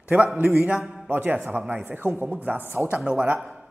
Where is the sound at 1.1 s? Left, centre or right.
Right.